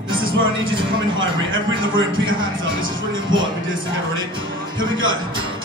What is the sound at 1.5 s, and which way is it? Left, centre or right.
A man's voice, right.